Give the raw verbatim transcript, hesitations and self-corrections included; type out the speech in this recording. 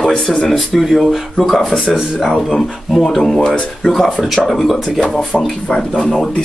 Boy Sez in the studio. Look out for Sez's album, More Than Words. Look out for the track that we got together, Funky Vibe. You don't know this.